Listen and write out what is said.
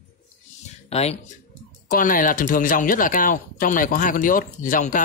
Đấy. Con này là thường thường dòng rất là cao, trong này có hai con diode, dòng cao.